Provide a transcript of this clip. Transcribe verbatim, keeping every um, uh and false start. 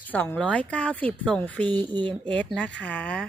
สองร้อยเก้าสิบ ส่งฟรี อี เอ็ม เอส นะคะ